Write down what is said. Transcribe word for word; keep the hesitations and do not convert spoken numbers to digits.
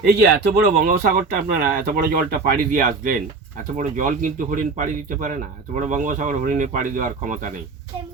এই যে এত বড় বঙ্গোপসাগরটা আপনারা এত বড় জলটা পাড়ি দিয়ে আসলেন, এত বড় জল কিন্তু হরিণ পাড়ি দিতে পারে না, এত বড় বঙ্গোপসাগর হরিণের পাড়ি দেওয়ার ক্ষমতা নেই।